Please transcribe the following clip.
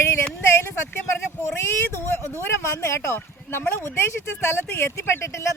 എന്തായാലും സത്യം പറഞ്ഞ കുറേ ദൂരം വന്ന് കേട്ടോ. നമ്മൾ ഉദ്ദേശിച്ച സ്ഥലത്ത് എത്തിപ്പെട്ടിട്ടില്ല.